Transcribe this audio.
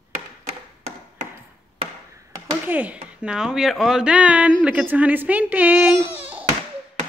Okay, now we are all done. Look at Suhani's painting.